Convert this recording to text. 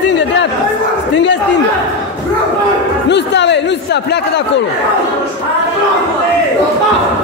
Stângă, dreapta, stângă, stângă. Nu sta, băi, nu sta, pleacă de acolo.